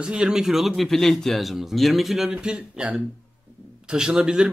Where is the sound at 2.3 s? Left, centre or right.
Centre.